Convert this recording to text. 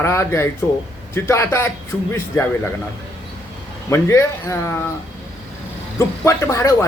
द्यायचो तिथं आता 24 द्यावे लागणार, म्हणजे दुप्पट भाडं.